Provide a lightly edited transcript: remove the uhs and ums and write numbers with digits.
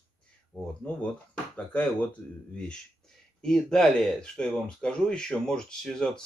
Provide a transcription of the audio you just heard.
Вот, ну вот, такая вот вещь. И далее, что я вам скажу еще, можете связаться.